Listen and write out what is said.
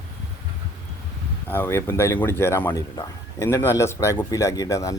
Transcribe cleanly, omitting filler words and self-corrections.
ആ വേപ്പും തൈലും കൂടി ചേരാൻ വേണ്ടിയിട്ടാണ്. എന്നിട്ട് നല്ല സ്പ്രേ കുപ്പിയിലാക്കിയിട്ട് നല്ല.